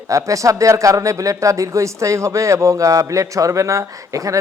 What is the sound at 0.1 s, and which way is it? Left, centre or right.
A man's voice, right.